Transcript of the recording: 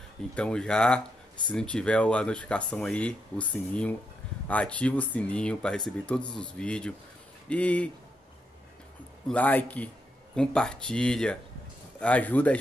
Então já, se não tiver a notificação aí, o sininho, ativa o sininho para receber todos os vídeos. E like, compartilha, ajuda a